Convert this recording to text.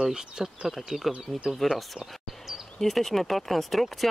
Co to takiego mi tu wyrosło? Jesteśmy pod konstrukcją.